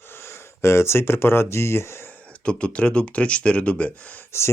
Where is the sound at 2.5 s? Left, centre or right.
Centre.